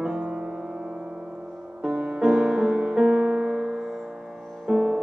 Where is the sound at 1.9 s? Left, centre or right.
Centre.